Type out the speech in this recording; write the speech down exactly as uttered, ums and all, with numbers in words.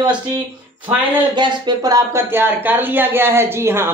University final guess paper आपका तैयार कर लिया गया है। जी हाँ।